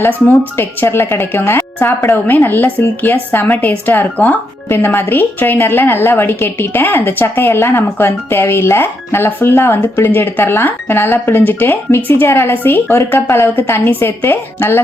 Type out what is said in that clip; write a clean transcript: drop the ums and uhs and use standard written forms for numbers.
நல்லா ஸ்மூத் டெக்ஸ்சர்ல கிடைக்குங்க. சாப்பிடவுமே நல்லா சில்கியா செம டேஸ்டா இருக்கும். இப்போ இந்த மாதிரி ஸ்ட்ரெயினர்ல நல்லா வடிகட்டிட்டேன். அந்த சக்கையெல்லாம் நமக்கு வந்து தேவையில்லை. நல்லா ஃபுல்லா வந்து பிழிஞ்சு எடுத்துடலாம். இப்போ நல்லா பிழிஞ்சிட்டு மிக்சி ஜார் அலசி 1 கப் அளவுக்கு தண்ணி சேர்த்து நல்லா